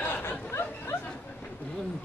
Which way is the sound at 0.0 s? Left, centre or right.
Left.